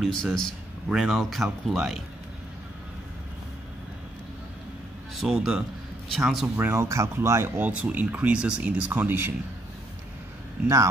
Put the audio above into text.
Produces renal calculi. So the chance of renal calculi also increases in this condition. Now